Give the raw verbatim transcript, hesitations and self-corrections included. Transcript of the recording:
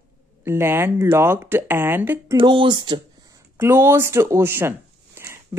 Landlocked and closed closed ocean.